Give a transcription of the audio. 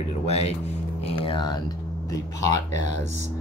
Away, and the pot as